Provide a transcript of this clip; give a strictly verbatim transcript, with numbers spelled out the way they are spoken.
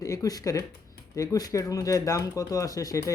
একুশ ক্যারেট। তো একুশ ক্যারেট অনুযায়ী দাম কত আসে সেটাই।